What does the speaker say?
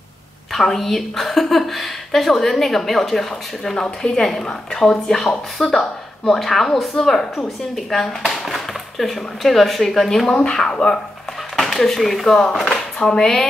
糖衣，但是我觉得那个没有这个好吃，真的，我推荐你们，超级好吃的抹茶慕斯味儿柱心饼干。这是什么？这个是一个柠檬塔味儿，这是一个草莓。